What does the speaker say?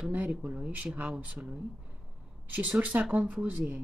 Întunericului și haosului și sursa confuziei.